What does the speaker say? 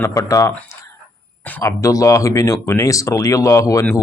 ബഹുമാനപ്പെട്ട അബ്ദുല്ലാഹിബിൻ ഉനൈസ് റളിയല്ലാഹു അൻഹു.